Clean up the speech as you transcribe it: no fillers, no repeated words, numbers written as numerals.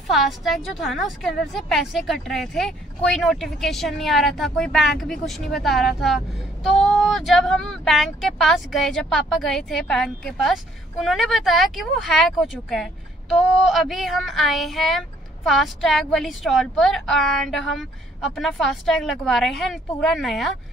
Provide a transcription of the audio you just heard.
FASTag जो था ना उसके अंदर से पैसे कट रहे थे, कोई नोटिफिकेशन नहीं आ रहा था, कोई बैंक भी कुछ नहीं बता रहा था। तो जब हम बैंक के पास गए, जब पापा गए थे बैंक के पास, उन्होंने बताया कि वो हैक हो चुका है। तो अभी हम आए हैं फास्टैग वाली स्टॉल पर एंड हम अपना फास्टैग लगवा रहे हैं पूरा नया।